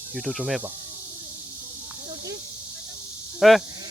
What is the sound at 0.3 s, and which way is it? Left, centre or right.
Speech, centre.